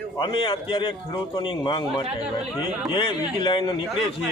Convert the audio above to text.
અમે અત્યારે ખેડૂતોની માંગ માટે આવ્યા છીએ. જે વીજ લાઈન નીકળે છે.